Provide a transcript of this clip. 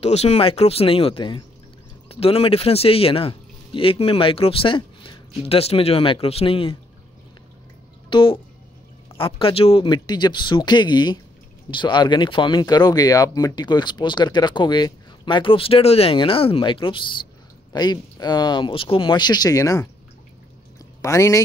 तो उसमें माइक्रोब्स नहीं होते हैं। तो दोनों में डिफरेंस यही है ना कि एक में माइक्रोब्स हैं, डस्ट में जो है माइक्रोब्स नहीं है। तो आपका जो मिट्टी जब सूखेगी, जिसको ऑर्गेनिक फार्मिंग करोगे आप, मिट्टी को एक्सपोज करके रखोगे, माइक्रोब्स डेड हो जाएंगे ना। माइक्रोब्स भाई उसको मॉइस्चर चाहिए ना, पानी नहीं।